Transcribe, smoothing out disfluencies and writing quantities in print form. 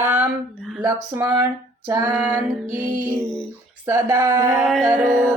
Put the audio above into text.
રામ લક્ષ્મણ જાનકી સદા કરો.